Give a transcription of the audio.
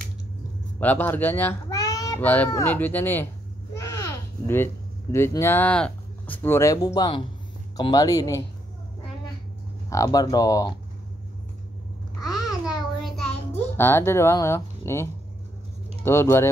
Berapa harganya? 2.000. Ini duitnya nih. Duitnya 10.000 Bang. Kembali nih. Mana? Sabar dong. Ada duit tadi. Ada doang loh. Nih. Tuh 2.000.